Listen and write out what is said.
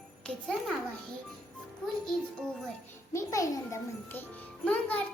त्याचं नाव आहे school is over. मी पहिल्यांदा म्हणते, मग.